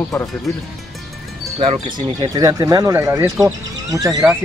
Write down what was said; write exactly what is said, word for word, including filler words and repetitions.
Para servirles. Claro que sí, mi gente. De antemano le agradezco. Muchas gracias.